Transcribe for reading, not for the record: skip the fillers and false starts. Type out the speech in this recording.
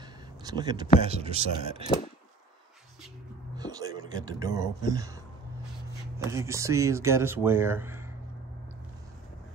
Let's look at the passenger side. I was able to get the door open. As you can see, it's got its wear.